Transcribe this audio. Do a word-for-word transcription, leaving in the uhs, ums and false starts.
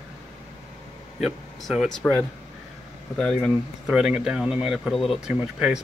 Yep, so it spread without even threading it down. I might have put a little too much paste.